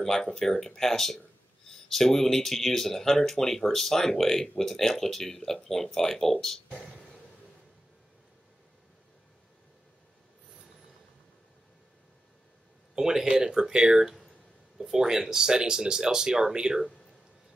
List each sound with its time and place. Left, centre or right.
0.0 s speech: centre
12.9 s speech: centre